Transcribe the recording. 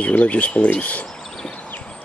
Religious beliefs.